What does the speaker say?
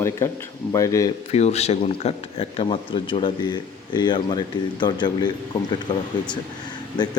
কাঠ, বাইরে পিওর সেগুন কাঠ, একটা মাত্র জোড়া দিয়ে এই আলমারিটির দরজাগুলি কমপ্লিট করা হয়েছে। দেখতে।